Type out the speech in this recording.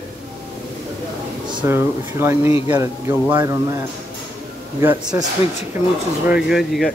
So if you're like me, you gotta go light on that. You got sesame chicken, which is very good. You got